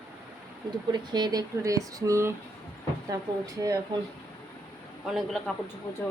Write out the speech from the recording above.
দুপুরে খেয়ে দিয়ে একটু রেস্ট নিয়ে তারপর উঠে এখন অনেকগুলো কাপড় চোপড়।